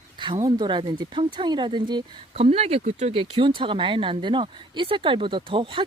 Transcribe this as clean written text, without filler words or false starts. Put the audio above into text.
강원도라든지 평창이라든지 겁나게 그쪽에 기온차가 많이 나는 데는 이 색깔보다 더 확.